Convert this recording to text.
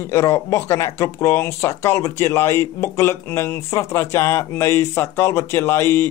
របស់គណៈគ្រប់គ្រងសាកលវិទ្យាល័យ បុគ្គលិកនិងសាស្ត្រាចារ្យនៃសាកលវិទ្យាល័យ។